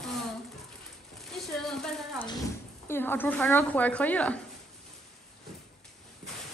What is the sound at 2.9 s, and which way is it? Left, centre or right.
Speech, centre.